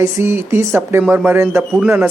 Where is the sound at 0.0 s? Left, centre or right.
Right.